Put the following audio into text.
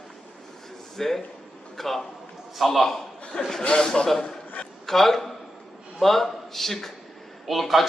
Z K. Salah. Ha, salak. Karmaşık. Oğlum kaç?